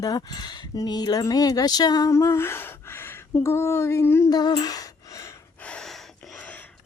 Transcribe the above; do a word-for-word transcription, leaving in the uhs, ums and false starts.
Neelamega Shyama Govinda.